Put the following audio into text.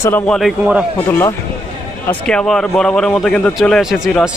আসসালামু আলাইকুম রহমতুল্লাহ। আজকে আবার বরাবরের মতো কিন্তু চলে এসেছি।